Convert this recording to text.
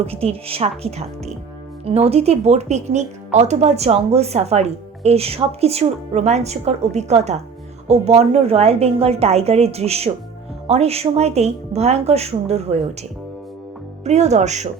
প্রকৃতির সাক্ষী থাকতে। নদীতে বোট পিকনিক অথবা জঙ্গল সাফারি, এর সব কিছুর রোমাঞ্চকর অভিজ্ঞতা ও বন্য রয়্যাল বেঙ্গল টাইগারের দৃশ্য অনেক সময়তেই ভয়ঙ্কর সুন্দর হয়ে ওঠে। প্রিয় দর্শক,